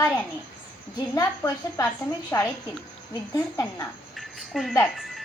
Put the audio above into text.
कार्याने जिल्हा परिषद प्राथमिक शाळेतील विद्यार्थ्यांना स्कूल बॅग.